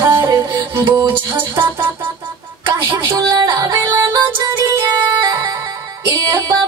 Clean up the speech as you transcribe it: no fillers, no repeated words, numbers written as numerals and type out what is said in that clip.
बुझता काहे तू लड़ावेला नजरिया ए बाबा।